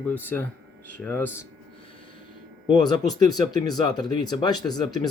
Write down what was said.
Сейчас. О, запустився оптимізатор. Дивіться, бачите, оптимізатор.